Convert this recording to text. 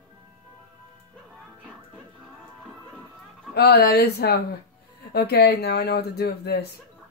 Oh, that is how... Okay, now I know what to do with this.